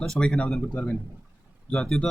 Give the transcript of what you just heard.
সবাই এখানে আবেদন করতে পারবেন। জাতীয়তা।